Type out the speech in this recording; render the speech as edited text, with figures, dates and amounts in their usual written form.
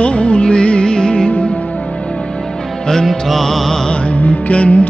Slowly, and time can.